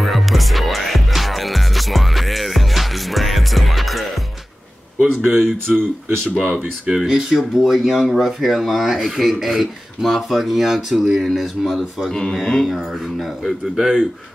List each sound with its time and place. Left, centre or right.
0.0 s music: centre
5.2 s speech: centre
5.7 s speech: right
6.3 s speech: centre
12.1 s speech: centre